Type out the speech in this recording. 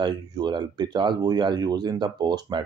URL because we are using the post method.